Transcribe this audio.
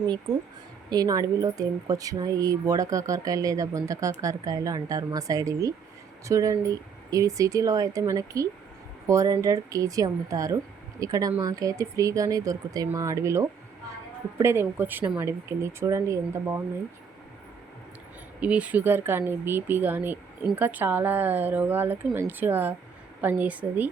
మీకు నేను అడవిలో తెంపుకొచ్చిన ఈ బోడకాకరకాయలు లేదా బొంతకాకరకాయలు అంటారు మా సైడ్. ఇవి చూడండి, ఇవి సిటీలో అయితే మనకి 400 కేజీ అమ్ముతారు. ఇక్కడ మాకైతే ఫ్రీగానే దొరుకుతాయి మా అడవిలో. ఇప్పుడే తెంపుకొచ్చినాం అడవికి వెళ్ళి. చూడండి ఎంత బాగున్నాయి ఇవి. షుగర్ కానీ బీపీ కానీ ఇంకా చాలా రోగాలకి మంచిగా పనిచేస్తుంది.